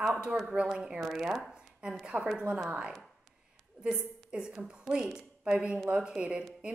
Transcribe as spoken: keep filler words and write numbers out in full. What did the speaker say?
Outdoor grilling area and covered lanai. This is complete by being located in